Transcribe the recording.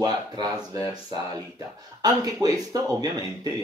Trasversalità. Anche questo ovviamente.